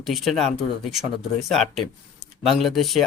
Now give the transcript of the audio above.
প্রতিষ্ঠানের আন্তর্জাতিক সনদ রয়েছে 8টি। বাংলাদেশে।